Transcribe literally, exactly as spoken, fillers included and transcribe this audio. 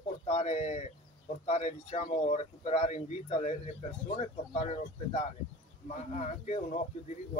Portare, portare, diciamo, recuperare in vita le, le persone e portare all'ospedale, ma anche un occhio di riguardo.